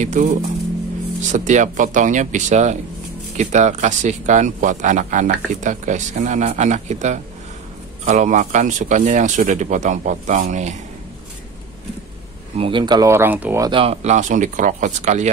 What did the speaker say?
Itu setiap potongnya bisa kita kasihkan buat anak-anak kita guys. Kan anak-anak kita kalau makan sukanya yang sudah dipotong-potong nih. Mungkin kalau orang tua langsung dikerokot sekalian.